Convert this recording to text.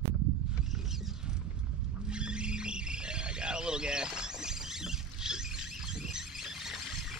I got a little guy.